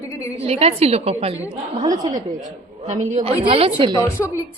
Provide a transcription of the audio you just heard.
লেখা ছিল কপালে। ভালো ছেলে পেয়েছো, ফ্যামিলিও ভালো ছেলে। দর্শক লিখছে।